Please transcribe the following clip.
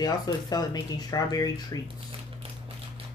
They also excel at making strawberry treats.